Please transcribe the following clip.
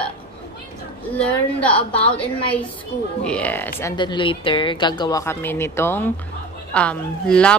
Learned about in my school. Yes, and then later, gagawa kami nitong.